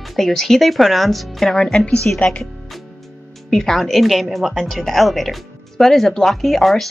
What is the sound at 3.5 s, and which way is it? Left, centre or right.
A woman's voice, centre.